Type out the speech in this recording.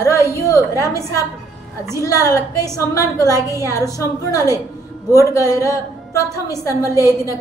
र यो रामेछाप जिल्लाकै सम्मानको लागि यहाँहरू सम्पूर्णले भोट गरेर प्रथम स्थानमा ल्याइदिन।